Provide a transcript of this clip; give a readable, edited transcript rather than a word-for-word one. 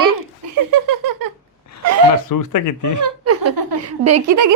محسوس تاں کیتی۔ دیکھی تاں۔